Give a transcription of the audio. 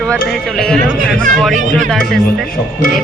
চট্টোপাধ্যায় চলে গেল, এখন অরিত্র দাস এসছে।